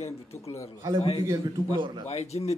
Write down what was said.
Bi tukulóor la. Xale bu jigéen bi tukulóor la. Waaye jinne.